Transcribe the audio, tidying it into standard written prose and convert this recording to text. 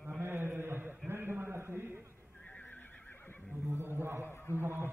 La mer est d'ailleurs pleine de manatés. Nous devons voir.